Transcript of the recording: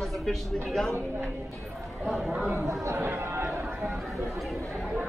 Has officially begun.